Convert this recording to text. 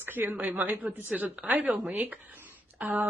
Clear in my mind what decision I will make.